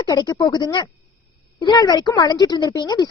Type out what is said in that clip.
கிடைக்க போகுதுங்க. இதனால் வரைக்கும் அலைஞ்சிட்டு இருந்திருப்பீங்க.